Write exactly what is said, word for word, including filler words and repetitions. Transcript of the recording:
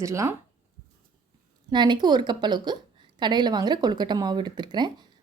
நான் இன்றைக்கி ஒரு கப் அளவுக்கு கடையில் வாங்குகிற கொழுக்கட்டை மாவு எடுத்துருக்கிறேன்.